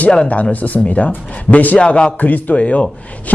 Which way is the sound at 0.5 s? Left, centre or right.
Left.